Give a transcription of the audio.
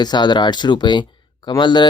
6,800 रुपये, कमाल दर.